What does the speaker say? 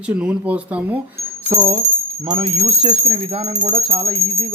నూనె పోస్తాము. సో మనం యూజ్ చేసుకునే విధానం కూడా చాలా ఈజీగా.